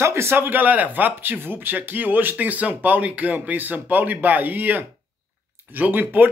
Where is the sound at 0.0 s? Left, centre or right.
Right.